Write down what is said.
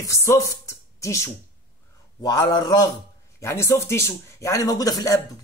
في soft tissue، وعلى الرغم يعني soft tissue يعني موجودة في ال abdomen.